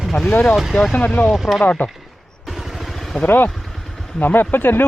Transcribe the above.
നല്ലൊരു അത്യാവശ്യം നല്ല ഓഫ് റോഡാട്ടോ. എത്ര നമ്മളെപ്പോൾ ചെല്ലും?